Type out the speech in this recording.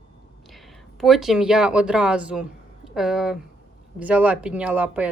Потім я одразу взяла, підняла.